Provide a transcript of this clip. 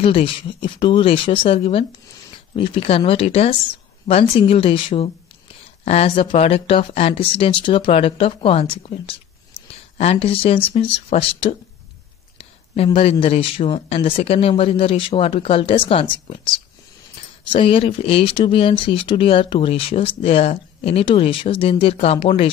Ratio. If two ratios are given, if we convert it as one single ratio as the product of antecedents to the product of consequents. Antecedents means first number in the ratio and the second number in the ratio, what we call it as consequence. So here if A is to B and C is to D are two ratios, they are any two ratios, then their compound ratio.